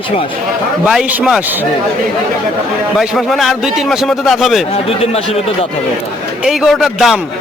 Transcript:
মাস। 22 মাস। 22 মাস মানে আর 2-3 মাসের মধ্যে দাঁত হবে? হ্যাঁ, 2-3 মাসের ভিতর দাঁত হবে এটা। এই গরুটার দাম?